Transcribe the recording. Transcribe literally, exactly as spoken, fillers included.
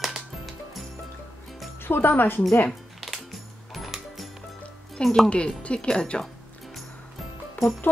소다 맛인데 생긴 게 특이하죠. 보통